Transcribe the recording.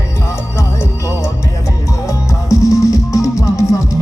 อะไรก็เมียพี่เหมือนกัน ความสัม